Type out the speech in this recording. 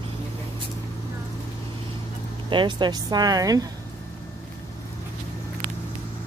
There's their sign.